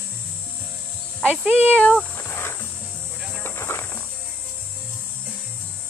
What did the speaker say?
I see you.